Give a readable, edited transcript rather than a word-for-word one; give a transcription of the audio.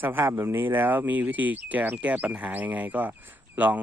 สภาพแบบนี้แล้วมีวิธีการแก้ปัญหายังไงก็ลอง